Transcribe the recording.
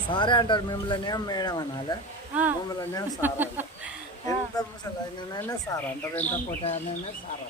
సారే అంటారు. మిమ్మల్ని ఏం మేడం అనాలి, మమ్మల్ని ఏం సార్ అంటారు. ఎంత ముసలైనా సార్ అంటారు, ఎంత పొట్టానైనా సార్.